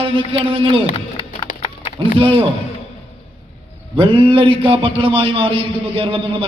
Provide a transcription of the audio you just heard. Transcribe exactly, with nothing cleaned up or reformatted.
നിൽക്കുകയാണ് നിങ്ങൾ. മനസ്സിലായോ? വെള്ളരിക്ക പട്ടണമായി മാറിയിരിക്കുന്നു കേരളം. നിങ്ങൾ.